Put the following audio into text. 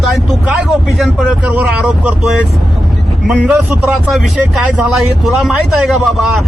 आणि तू काय गोपीचंद पडळकरवर आरोप करतोयस? मंगळसूत्राचा विषय काय झाला हे तुला माहित आहे का बाबा?